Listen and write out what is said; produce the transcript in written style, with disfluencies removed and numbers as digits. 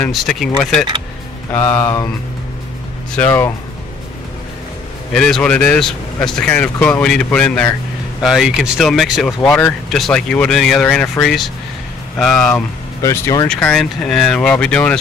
And sticking with it. So it is what it is. That's the kind of coolant we need to put in there. You can still mix it with water just like you would any other antifreeze, but it's the orange kind, and what I'll be doing is